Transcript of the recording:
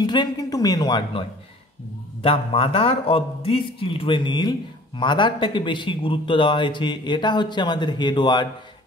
Children কিন্তু main word নয়। The mother of this children ill, মাদারটাকে বেশি গুরুত্ব দেওয়া হয়েছে, এটা হচ্ছে আমাদের হেড ওয়ার্ড।